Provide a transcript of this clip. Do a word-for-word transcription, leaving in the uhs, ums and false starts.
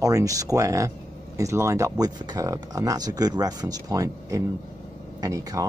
Orange square is lined up with the curb, and that's a good reference point in any car.